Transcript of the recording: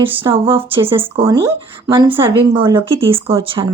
Stove off చేసేసుకొని మనం serving బౌల్లోకి తీసుకోవచ్చు.